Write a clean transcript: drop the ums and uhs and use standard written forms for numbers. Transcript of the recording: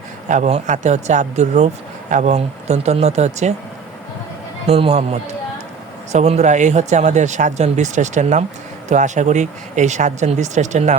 এবং আতে হচ্ছে আব্দুর রউফ এবং দন্তন্যতে হচ্ছে নূর মোহাম্মদ। সো বন্ধুরা, এই হচ্ছে আমাদের 7 জন বীরশ্রেষ্ঠের নাম। তো আশা করি এই 7 জন বীরশ্রেষ্ঠের নাম।